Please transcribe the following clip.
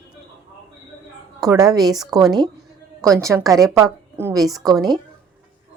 కూడా వేసుకొని, కొంచెం కరివేపాకు వేసుకొని.